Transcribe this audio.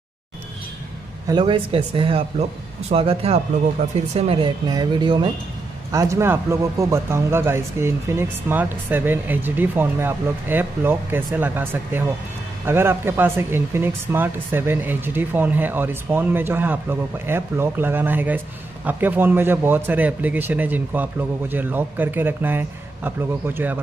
Hello guys, कैसे हैं आप लोग। स्वागत है आप लोगों का फिर से मेरे एक नए वीडियो में। आज मैं आप लोगों को बताऊंगा गाइस कि Infinix Smart 7 HD phone में आप लोग ऐप लॉक कैसे लगा सकते हो। अगर आपके पास एक Infinix Smart 7 HD phone है और इस फ़ोन में जो है आप लोगों को ऐप लॉक लगाना है गाइस, आपके फ़ोन में जो बहुत सारे एप्लीकेशन है जिनको आप लोगों को जो लॉक करके रखना है, आप लोगों को जो है।